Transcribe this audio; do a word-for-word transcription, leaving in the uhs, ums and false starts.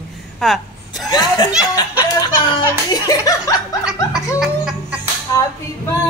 Ah. Happy birthday, mommy. Happy birthday.